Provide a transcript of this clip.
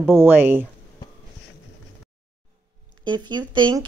Boy. If you think